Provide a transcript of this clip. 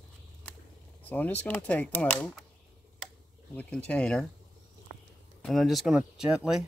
So I'm just going to take them out of the container, and I'm just going to gently